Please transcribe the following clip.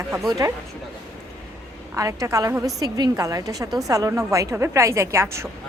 দেখাবো এটার। 800 টাকা। আর একটা কালার হবে sea green colour, এটার সাথেও সালোয়ার হোয়াইট হবে, প্রাইস একই 800।